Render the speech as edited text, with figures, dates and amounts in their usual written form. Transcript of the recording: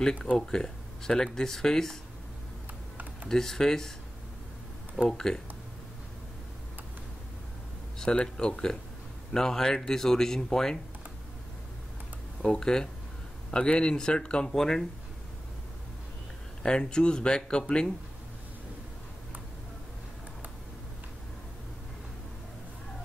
Click OK. Select this face, this face, OK. Select OK. Now hide this origin point. OK. Again insert component and choose back coupling.